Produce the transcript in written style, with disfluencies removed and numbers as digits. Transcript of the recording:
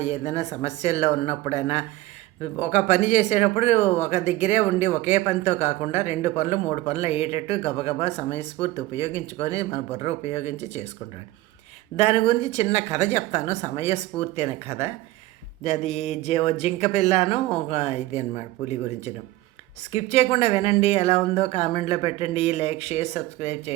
ఏదైనా సమస్యల్లో ఉన్నప్పుడైనా, ఒక పని చేసేటప్పుడు ఒక దగ్గరే ఉండి ఒకే పనితో కాకుండా రెండు పనులు మూడు పనులు అయ్యేటట్టు గబగబా సమయస్ఫూర్తి ఉపయోగించుకొని మన బుర్ర ఉపయోగించి చేసుకుంటాడు. దాని గురించి చిన్న కథ చెప్తాను, సమయస్ఫూర్తి అనే కథ. అది జింక పిల్లను ఒక ఇది అనమాట, పులి గురించి. స్కిప్ చేయకుండా వినండి, ఎలా ఉందో కామెంట్లో పెట్టండి, like, share, subscribe చేయండి.